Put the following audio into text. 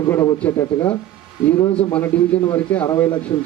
కూడా వచ్చేటట్టుగా ఈరోజు మన డివిజన్ వరకే 60 లక్షలు.